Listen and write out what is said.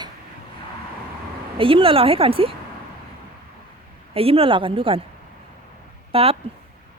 ไปยิ้มหล่อๆให้ก่อนสิ ไปยิ้มหล่อๆก่อนดูก่อน ปั๊บ